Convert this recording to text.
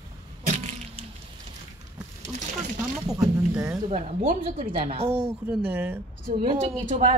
좀 전까지 밥 먹고 갔는데. 저 봐라, 몸 끓이잖아. 어, 그러네. 저 왼쪽 저 봐.